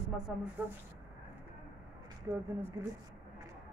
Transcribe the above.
Masamızda gördüğünüz gibi.